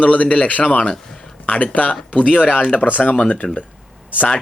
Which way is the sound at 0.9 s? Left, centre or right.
Centre.